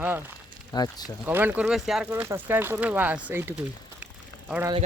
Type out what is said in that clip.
হ্যাঁ। আচ্ছা। কমেন্ট করবে, শেয়ার করবে, সাবস্ক্রাইব করবে, বাস এইটুকুই। আপনাদের।